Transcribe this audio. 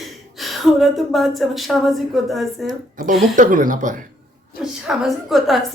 ওরা তো বাচ্চা, আমার সামাজিকতা আছে। আপা মুখটা খুলেন আপা। সামাজিকতা আছে।